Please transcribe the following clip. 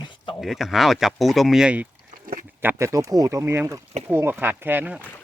เดี๋ยวจะหาว่าจับปูตัวเมียอีก จับแต่ตัวผู้ตัวเมียมันก็ตัวผู้มันก็ขาดแคลนนะ